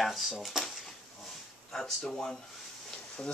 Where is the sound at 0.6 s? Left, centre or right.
Centre.